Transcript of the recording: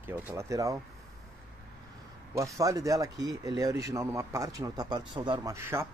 Aqui é outra lateral. O assoalho dela aqui, ele é original numa parte, na outra parte soldaram uma chapa.